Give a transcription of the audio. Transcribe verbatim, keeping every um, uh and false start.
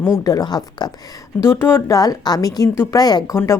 মুগ ডালও half cup. দুটো ডাল আমি কিন্তু প্রায় এক ঘন্টা।